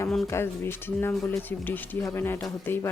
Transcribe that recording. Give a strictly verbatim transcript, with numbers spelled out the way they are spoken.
এমন কাজ, বৃষ্টির নাম বলেছি বৃষ্টি হবে না, এটা হতেই পারে।